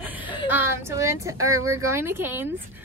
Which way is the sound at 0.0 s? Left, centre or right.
Centre.